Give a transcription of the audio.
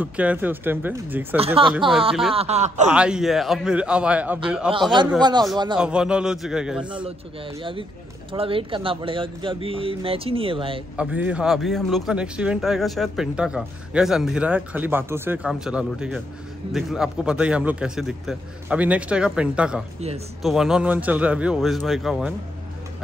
क्या थे उस टाइम पे जिक्सर के क्वालिफायर के लिए। आई है अब मेरे, अब आए, अब पकड़ 1 all, 1 all. अब 1 ऑल हो चुका है गाइस। 1 ऑल हो चुका है अभी। अभी थोड़ा वेट करना पड़ेगा क्योंकि अभी मैच ही नहीं है भाई। अभी हाँ, अभी हम लोग का नेक्स्ट इवेंट आएगा शायद पेंटा का। गाइस अंधेरा है, खाली बातों से काम चला लो, ठीक है। आपको पता ही है हम लोग कैसे दिखते हैं। अभी नेक्स्ट आएगा पेंटा का। यस। तो 1 ऑन 1 चल रहा है अभी, ओवेस भाई का 1।